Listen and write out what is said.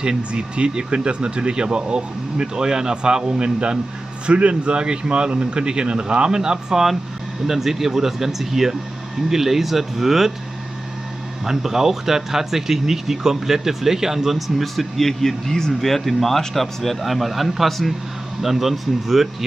Intensität. Ihr könnt das natürlich aber auch mit euren Erfahrungen dann füllen, sage ich mal, und dann könnt ihr hier einen Rahmen abfahren und dann seht ihr, wo das Ganze hier hingelasert wird. Man braucht da tatsächlich nicht die komplette Fläche, ansonsten müsstet ihr hier diesen Wert, den Maßstabswert, einmal anpassen und ansonsten wird